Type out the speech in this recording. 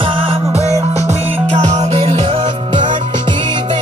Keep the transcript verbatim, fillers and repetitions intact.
Time when we called it love, but even.